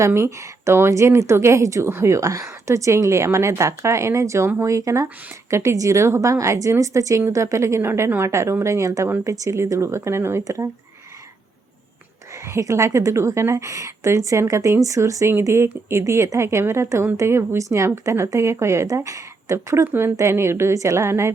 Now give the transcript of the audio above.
ᱠᱟᱹᱢᱤ, ᱛᱚ ᱡᱮ ᱱᱤᱛᱚᱜ ᱜᱮ ᱦᱤᱡᱩᱜ ᱦᱩᱭᱩᱜᱼᱟ᱾ ᱛᱚ ᱪᱮᱫ ᱤᱧ ᱞᱟᱹᱭᱟ, ᱢᱟᱱᱮ ᱫᱟᱠᱟ ᱮᱱᱮ ᱡᱚᱢ ᱦᱩᱭ ᱠᱟᱱᱟ, ᱠᱟᱹᱴᱤᱡ ᱡᱤᱨᱟᱹᱣ ᱦᱚᱸ ᱵᱟᱝ᱾ ᱟᱨ ᱡᱤᱱᱤᱥ ᱫᱚ ᱪᱮᱫ ᱤᱧ ᱩᱫᱩᱜ ᱟᱯᱮ ᱞᱟᱹᱜᱤᱫ, ᱱᱚᱰᱮ ᱱᱚᱣᱟᱴᱟᱜ ᱨᱩᱢ ᱨᱮ ᱧᱮᱞ ᱛᱟᱵᱚᱱ ᱯᱮ, ᱪᱤᱞᱤ ᱫᱩᱲᱩᱵ ᱟᱠᱟᱱᱟ ᱱᱩᱭ ᱛᱚᱨᱟ᱾ ᱮᱠᱞᱟ ᱜᱮ ᱫᱩᱲᱩᱵ ᱟᱠᱟᱱᱟᱭ᱾ ᱛᱚ ᱥᱮᱱ ᱠᱟᱛᱮ ᱤᱧ ᱥᱩᱨ ᱥᱮᱫ ᱤᱧ ᱤᱫᱤᱭᱮᱫ ᱛᱟᱦᱮᱸᱫ ᱠᱮᱢᱮᱨᱟ, ᱛᱚ ᱩᱱ ᱛᱮᱜᱮ ᱵᱩᱡᱽ ᱧᱟᱢ ᱠᱮᱫᱟ, ᱱᱚᱛᱮ ᱜᱮ ᱠᱚᱭᱚᱜ ᱮᱫᱟᱭ᱾ ᱛᱚ ᱯᱷᱩᱲᱩᱛ ᱢᱮᱱᱛᱮ ᱩᱱᱤ ᱩᱰᱟᱹᱣ ᱪᱟᱞᱟᱣ ᱮᱱᱟᱭ᱾